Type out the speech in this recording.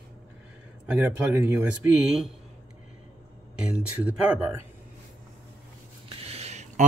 I'm going to plug in the USB into the power bar.